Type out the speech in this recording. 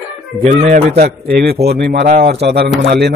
गिल ने अभी तक एक भी फोर नहीं मारा और 14 रन बना लिए।